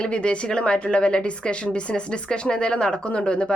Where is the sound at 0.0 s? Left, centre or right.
Left.